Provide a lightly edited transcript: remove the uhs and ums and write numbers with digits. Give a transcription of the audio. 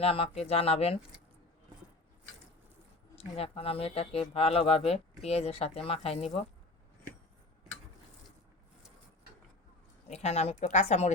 আমাকে জানাবেন। এখন আমি এটাকে ভালোভাবে পেঁয়াজের সাথে মাখাই নিব। এখানে আমি একটু কাঁচামরিচ।